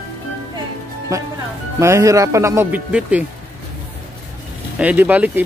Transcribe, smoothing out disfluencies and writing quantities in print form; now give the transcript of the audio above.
Mahihirapan na magbitbit eh. Eh di balik.